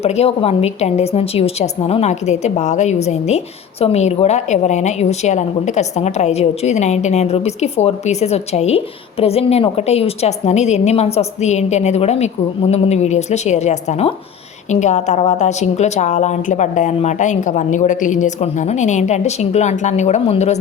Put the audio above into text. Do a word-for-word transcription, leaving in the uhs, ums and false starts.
ఇప్పటికే ఒక one week ten days నుంచి యూజ్ చేస్తున్నాను. నాకు ఇదైతే బాగా యూజ్ అయింది. సో మీరు కూడా ఎవరైనా యూజ్ చేయాలనుకుంటే ఖచ్చితంగా ట్రై చేయొచ్చు. ఇది నైంటీ నైన్ రూపీస్కి ఫోర్ పీసెస్ వచ్చాయి. ప్రజెంట్ నేను ఒకటే యూజ్ చేస్తున్నాను. ఇది ఎన్ని మంత్స్ వస్తుంది ఏంటి అనేది కూడా మీకు ముందు ముందు వీడియోస్లో షేర్ చేస్తాను. ఇంకా తర్వాత షింక్లో చాలా అంట్లు పడ్డాయి అనమాట. ఇంకా అవన్నీ కూడా క్లీన్ చేసుకుంటున్నాను. నేను ఏంటంటే షింక్లో అంట్లన్నీ కూడా ముందు రోజు.